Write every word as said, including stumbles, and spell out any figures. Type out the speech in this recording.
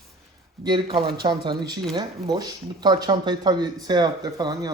Geri kalan çantanın içi yine boş. Bu tarz çantayı tabi seyahatte falan.